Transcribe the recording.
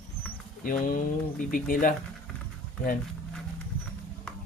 Yung bibig nila. Yan.